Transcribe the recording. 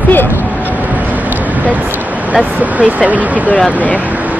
That's it. That's the place that we need to go down there.